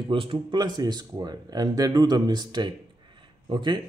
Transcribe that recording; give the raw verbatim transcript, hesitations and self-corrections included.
Equals to plus a square, and they do the mistake. Okay.